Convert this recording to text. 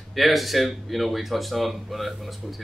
Yeah, as I said, you know, we touched on when I spoke to you.